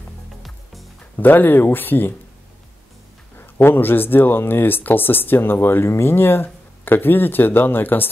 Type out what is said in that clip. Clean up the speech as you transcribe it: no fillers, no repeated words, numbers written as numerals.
Далее UFI. Он уже сделан из толстостенного алюминия. Как видите, данная конструкция